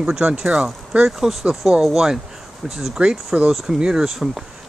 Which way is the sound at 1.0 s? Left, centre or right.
Centre.